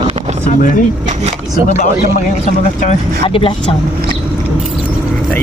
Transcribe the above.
Semua. Semua bawa sambal, sambal belacan. Ada belacan. Tak.